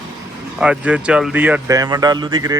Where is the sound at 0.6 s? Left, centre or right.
Centre.